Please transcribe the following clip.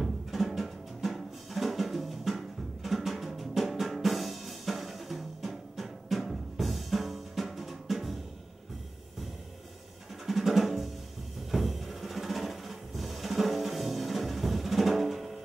(no speech)